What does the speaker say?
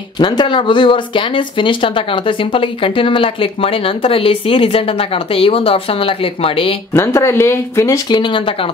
ನಂತರ ನೋಡಬಹುದು your scan is finished ಅಂತ ಕಾಣುತ್ತೆ. ಸಿಂಪಲ್ ಆಗಿ ಕಂಟಿನ್ಯೂ ಮೇಲೆ ಕ್ಲಿಕ್ ಮಾಡಿ. ನಂತರ ಇಲ್ಲಿ ಸಿ ರಿಸಲ್ಟ್ ಅಂತ ಕಾಣುತ್ತೆ, ಈ ಒಂದು ಆಪ್ಷನ್ ಮೇಲೆ ಕ್ಲಿಕ್ ಮಾಡಿ. ನಂತರ ಇಲ್ಲಿ ಫಿನಿಶ್ ಕ್ಲೀನಿಂಗ್ ಅಂತ ಕಾಣುತ್ತೆ.